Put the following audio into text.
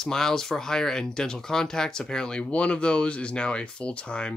Smiles for Hire and Dental Contacts. Apparently one of those is now a full-time